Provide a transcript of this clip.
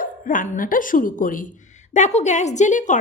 রান্নাটা শুরু করি। দেখো, গ্যাস জেলে।